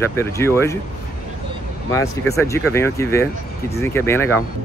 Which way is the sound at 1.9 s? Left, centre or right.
Centre.